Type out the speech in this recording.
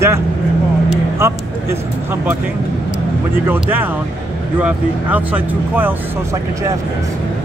That up is humbucking. When you go down, you have the outside two coils, so it's like a jazz bass.